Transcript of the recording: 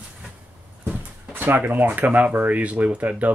It's not going to want to come out very easily with that